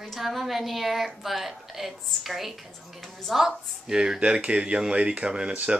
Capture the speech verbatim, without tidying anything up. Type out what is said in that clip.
Every time I'm in here, but it's great because I'm getting results. Yeah, you're a dedicated young lady coming in at seven.